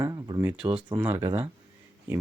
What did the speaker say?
ఇప్పుడు మీరు చూస్తున్నారు కదా. ఈ.